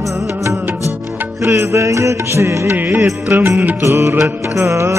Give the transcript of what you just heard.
ഹൃദയക്ഷേത്രം തുറക്കാം.